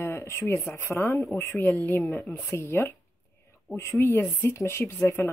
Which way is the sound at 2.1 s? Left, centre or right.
Centre.